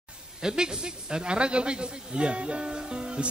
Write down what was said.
El mix, arranca el mix. Allá.